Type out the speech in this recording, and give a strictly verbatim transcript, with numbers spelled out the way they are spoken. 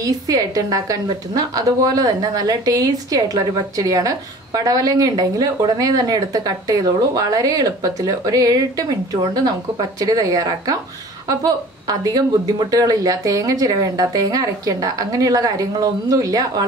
Easy ആയിട്ട് ഉണ്ടാക്കാൻ പറ്റുന്ന അതുപോലെ തന്നെ നല്ല ടേസ്റ്റി ആയിട്ടുള്ള ഒരു പച്ചടിയാണ്. പടവലങ്ങ ഉണ്ടെങ്കിൽ ഉടനെ തന്നെ എടുത്ത് കട്ട് ചെയ്തോളൂ. വളരെ എളുപ്പത്തിൽ ഒരു ഏഴെട്ട് മിനിറ്റ് കൊണ്ട് നമുക്ക് പച്ചടി തയ്യാറാക്കാം. അപ്പോൾ അധികം ബുദ്ധിമുട്ടുകളില്ല, തേങ്ങ ചിരവേണ്ട, തേങ്ങ അരയ്ക്കേണ്ട, അങ്ങനെയുള്ള കാര്യങ്ങളൊന്നുമില്ല.